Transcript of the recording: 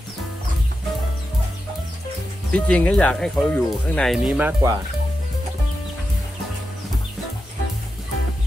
ที่จริงก็อยากให้เขาอยู่ข้างในนี้มากกว่า